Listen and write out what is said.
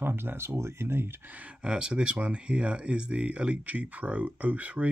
Sometimes that's all that you need. So this one here is the Elite G Pro 03.